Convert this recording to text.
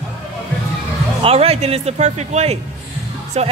All right, then it's the perfect weight. So.